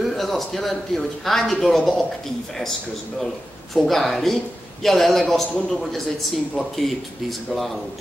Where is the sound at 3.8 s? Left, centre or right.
Centre.